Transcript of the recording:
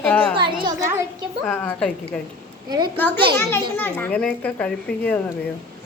ആ ആ, കഴിക്കും കഴിക്കും. എങ്ങനെയൊക്കെ കഴിപ്പിക്കുകയെന്നറിയോ?